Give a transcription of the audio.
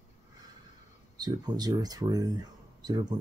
0.03, 0.